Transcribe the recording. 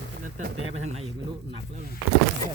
แล้วแต่ไปทางไหนอีกไม่รู้หนักแล้วเนี่ย